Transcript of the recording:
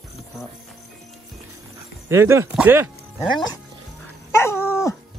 Ye, ye.